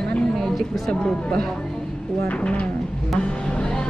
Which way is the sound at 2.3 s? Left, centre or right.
Left.